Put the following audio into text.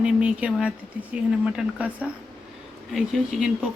মেয়েকে ভাত দিতেছি, এখানে মাটন কষা, এই যে চিকেন।